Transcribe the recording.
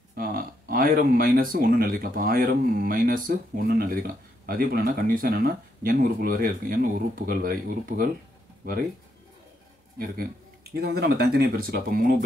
1000 minus 1ன்னு எழுதிக்கலாம். அப்போ 1000 minus 1ன்னு எழுதிக்கலாம். அதே போல் என்ன கண்டினியூஸாக என்னென்னா என் உறுப்புகள் வரை இருக்குது, என் உறுப்புகள் வரை இருக்குது. இதை வந்து நம்ம தனித்தனியாக பிரிச்சுக்கலாம். அப்போ 3.